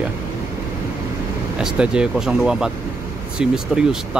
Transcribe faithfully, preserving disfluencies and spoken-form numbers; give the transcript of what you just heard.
Ya. S T J nol dua empat si misterius.